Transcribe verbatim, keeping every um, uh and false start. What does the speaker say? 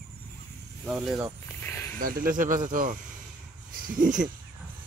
দাও, লে দাও, ব্যাটারি সে পাশে তো।